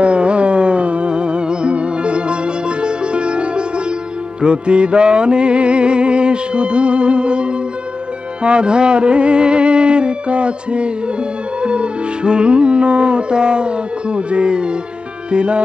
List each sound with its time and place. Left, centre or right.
0.0 s music: right